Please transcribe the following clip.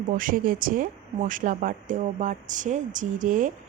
বসে গেছে মশলা বাটতেও বাটছে জিরে।